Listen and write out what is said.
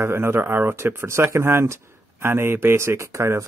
Have another arrow tip for the second hand and a basic kind of